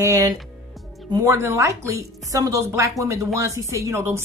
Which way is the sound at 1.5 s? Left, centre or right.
Right.